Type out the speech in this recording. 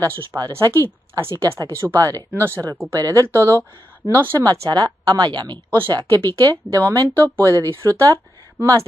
A sus padres aquí. Así que hasta que su padre no se recupere del todo, no se marchará a Miami. O sea que Piqué, de momento, puede disfrutar más.